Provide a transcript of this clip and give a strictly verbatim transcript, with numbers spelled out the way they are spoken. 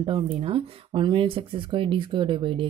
அப்படின்னா one minus x square d square by d.